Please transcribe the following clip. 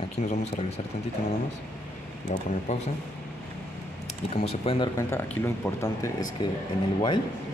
Aquí nos vamos a regresar tantito nada más. Le voy a poner pausa. Y como se pueden dar cuenta, aquí lo importante es que en el while.